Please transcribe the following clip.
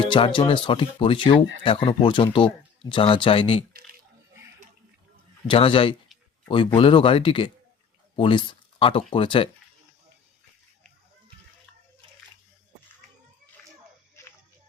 চারজনের সঠিক পরিচয়ও এখনও পর্যন্ত জানা যায়নি। জানা যায় ওই বোলেরো গাড়িটিকে পুলিশ আটক করেছে।